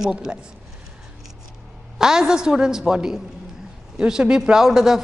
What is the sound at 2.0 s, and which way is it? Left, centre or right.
A man's voice, centre.